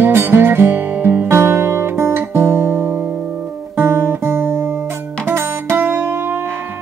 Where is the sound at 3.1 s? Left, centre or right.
Right.